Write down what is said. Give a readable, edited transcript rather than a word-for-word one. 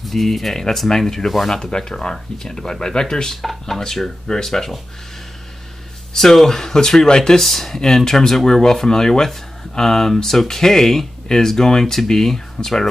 dA. That's the magnitude of R, not the vector R. You can't divide by vectors unless you're very special. So let's rewrite this in terms that we're well familiar with. So K is going to be, let's write it.